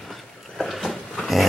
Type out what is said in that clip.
And